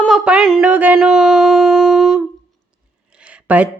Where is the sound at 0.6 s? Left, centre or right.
Right.